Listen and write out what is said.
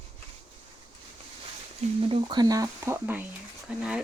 มาดูคะน้าเพาะใหม่คะน้า